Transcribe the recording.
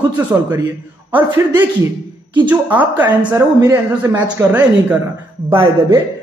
खुद से सॉल्व करिए और फिर देखिए कि जो आपका आंसर है वो मेरे आंसर से मैच कर रहा है या नहीं कर रहा। By the way,